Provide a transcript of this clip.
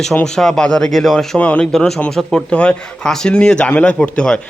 সমস্যা বাজারে গেলে অনেক সময় অনেক ধরনের সমস্যা পড়তে হয়, হাসিল নিয়ে ঝামেলায় পড়তে হয়।